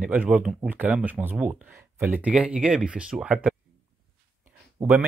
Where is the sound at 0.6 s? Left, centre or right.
Right.